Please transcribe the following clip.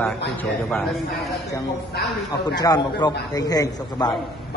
គឺជ្រោយចង្វាអញ្ចឹងអរគុណច្រើនបងប្រុសហេងហេងសុខសប្បាយ។